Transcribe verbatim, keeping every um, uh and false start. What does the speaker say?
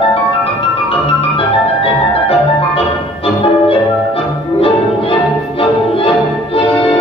(no speech)